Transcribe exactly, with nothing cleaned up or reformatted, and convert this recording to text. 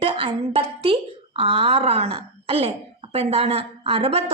അൻപത്തി ആറാണ് അല്ലേ? അപ്പം എന്താണ്? അറുപത്തി.